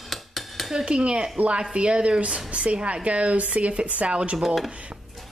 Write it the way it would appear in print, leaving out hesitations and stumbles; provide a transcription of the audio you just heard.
Cooking it like the others, see how it goes, see if it's salvageable.